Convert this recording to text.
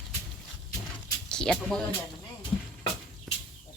เขียดหมู